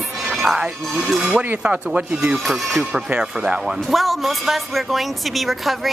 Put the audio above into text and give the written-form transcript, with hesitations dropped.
What are your thoughts of what you do to prepare for that one? Well, most of us, we're going to be recovering.